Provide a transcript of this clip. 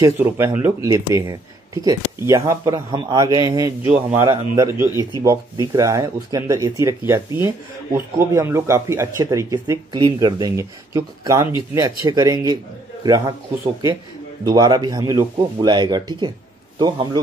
600 रुपये हम लोग लेते हैं, ठीक है। यहाँ पर हम आ गए हैं, जो हमारा अंदर जो एसी बॉक्स दिख रहा है उसके अंदर एसी रखी जाती है, उसको भी हम लोग काफ़ी अच्छे तरीके से क्लीन कर देंगे, क्योंकि काम जितने अच्छे करेंगे ग्राहक खुश होके दोबारा भी हम ही लोग को बुलाएगा, ठीक है। तो हम लोग।